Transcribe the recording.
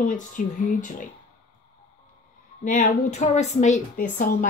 Influenced you hugely. Now, will Taurus meet their soulmate?